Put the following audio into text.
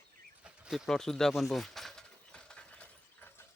ते प्लॉटसुद्धा आपण पाहू.